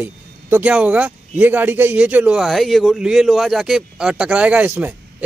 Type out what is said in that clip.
तो क्या होगा, ये गाड़ी का ये जो लोहा है, ये लोहा जाके टकराएगा इसमें।